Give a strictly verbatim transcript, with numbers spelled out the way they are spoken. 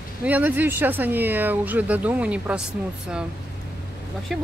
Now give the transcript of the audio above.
Ну, я надеюсь, сейчас они уже до дома не проснутся. Вообще.